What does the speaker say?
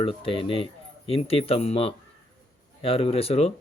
ಕೊಳ್ಳುತ್ತೇನೆ. ಇಂತಿ ತಮ್ಮ, ಯಾರು ಇವ್ರ ಹೆಸರು?